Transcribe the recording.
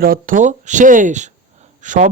অর্থ শেষ। সব।